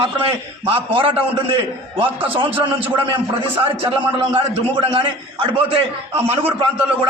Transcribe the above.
మాత్రమే మా పోరాటం ఉంటుంది. ఒక్క సంవత్సరం నుంచి కూడా మేము ప్రతిసారి చర్ల మండలం కానీ దుమ్ముగూడెం కానీ అటుపోతే మణుగూరు ప్రాంతాల్లో కూడా.